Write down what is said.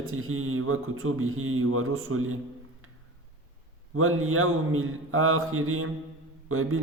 Ve kutubihi ve rusulihi vel yevmil ahiri ve.